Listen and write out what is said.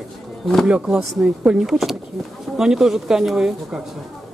Ой, бля, классные. Коль, не хочешь такие? Но они тоже тканевые. Ну как все?